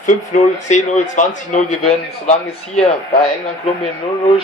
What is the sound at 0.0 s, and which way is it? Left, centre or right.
A man's voice, left.